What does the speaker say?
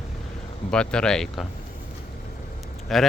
батарейка.